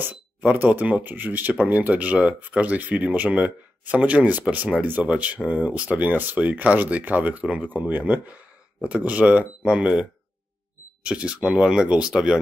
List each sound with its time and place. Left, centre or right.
0.0 s speech: right
11.1 s speech: centre